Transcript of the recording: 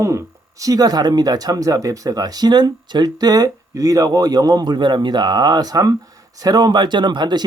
시가 다릅니다. 참새와 뱁새가. 시는 절대 유일하고 영원 불변합니다. 3. 새로운 발전은 반드시